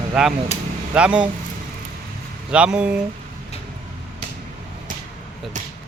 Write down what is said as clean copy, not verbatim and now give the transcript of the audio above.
Ramu, Ramu, Ramu.